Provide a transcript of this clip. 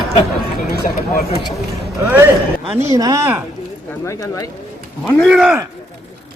มานี่นะ กันไว้กันไว้ มานี่นะ